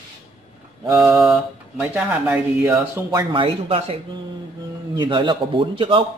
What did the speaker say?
Máy tra hạt này thì xung quanh máy chúng ta sẽ nhìn thấy là có 4 chiếc ốc.